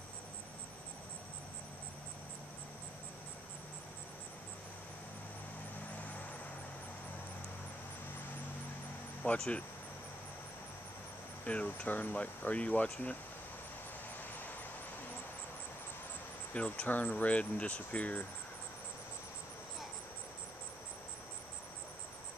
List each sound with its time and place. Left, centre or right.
9.2 s a sound: left
11.4 s speech: left
16.5 s speech: left